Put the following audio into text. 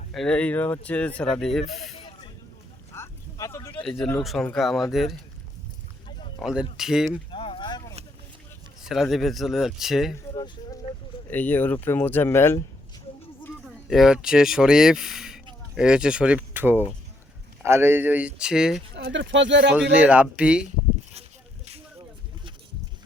এই হচ্ছে সারাদ্বীপ। এই যে লোক সংখ্যা আমাদের আমাদের টিম সারাদ্বীপে চলে যাচ্ছে। এই যে ওরূপে মোজাম্মেল, এ হচ্ছে শরীফ, এই হচ্ছে শরীফ ঠো, আর এই যে হচ্ছে ফজলে রাব্বি।